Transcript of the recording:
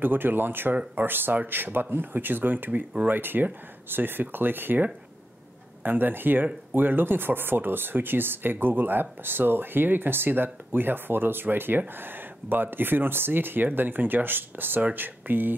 To go to your launcher or search button, which is going to be right here. So if you click here, and then here we are looking for Photos, which is a Google app. So here you can see that we have Photos right here, but if you don't see it here, then you can just search